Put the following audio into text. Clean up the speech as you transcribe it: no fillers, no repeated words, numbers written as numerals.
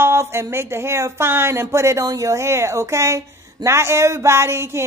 Off and make the hair fine and put it on your hair, okay? Not everybody can.